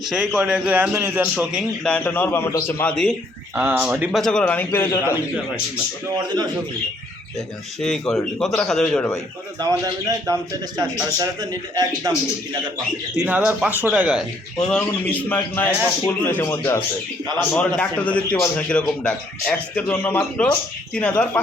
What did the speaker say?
সেই কোয়ালিটি একজন অ্যান্ডোনিজিয়ান শোকিং, ডায়নটা নর, বামেটা হচ্ছে মাদি। ডিম বাচ্চা করে রানিং পেরে জোড়াটা। ওটা অরিজিনাল শৌখিন। দেখেন সেই কোয়ালিটি। কত রাখা যাবে জোড়া ভাই? কত দাম দামি নয়, দাম চাইলে 4,500, নিলে একদম 3500। 3500 টাকায়। কোনো ধরনের কোনো মিসমার্ক নাই, একদম ফুল ফ্রেশের মধ্যে আছে। নরের ডাকটা তো দেখতে পাচ্ছেন কিরকম ডাক। এক্সের জন্য মাত্র 3500।